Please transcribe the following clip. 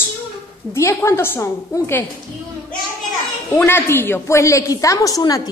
10, ¿cuántos son? ¿Un qué? Un Hatillo. Pues le quitamos un Hatillo.